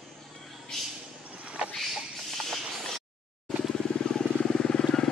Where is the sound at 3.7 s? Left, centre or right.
Centre.